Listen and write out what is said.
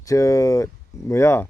저 뭐야.